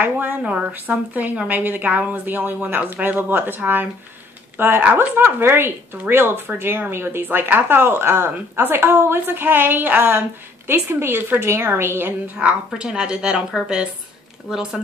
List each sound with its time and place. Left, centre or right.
0.0 s a woman's voice: right
0.4 s a woman's voice: centre
0.7 s speech: right
12.4 s a woman's voice: centre
14.5 s a woman's voice: centre